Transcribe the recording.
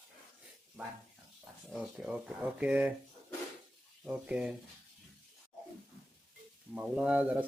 Okay, okay, okay, okay. Maula जरा.